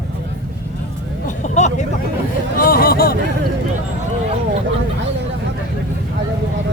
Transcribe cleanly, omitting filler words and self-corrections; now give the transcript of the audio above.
โอ้โห ไหลเลยนะครับ